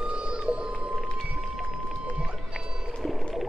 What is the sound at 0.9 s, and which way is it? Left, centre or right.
Whale vocalization, centre.